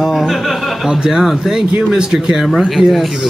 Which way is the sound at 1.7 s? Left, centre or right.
Right.